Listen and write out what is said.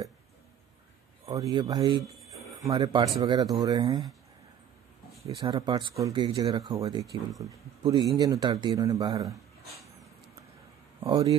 और ये भाई हमारे पार्ट्स वगैरह धो रहे हैं। ये सारा पार्ट्स खोल के एक जगह रखा हुआ है, देखिए बिल्कुल पूरी इंजन उतार दी उन्होंने बाहर। और ये।